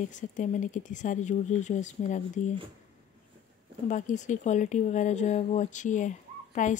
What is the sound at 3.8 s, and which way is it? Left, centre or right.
A child's voice, left.